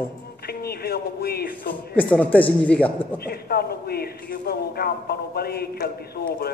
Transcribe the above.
Non significa questo. Questo non ti è significato. Ci stanno questi che proprio campano parecchio al di sopra.